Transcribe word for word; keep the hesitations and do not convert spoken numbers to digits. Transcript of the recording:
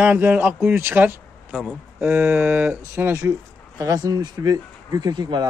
Döner ak kuyruğu çıkar. Tamam. Ee, sonra şu kakasının üstü bir gök erkek var abi.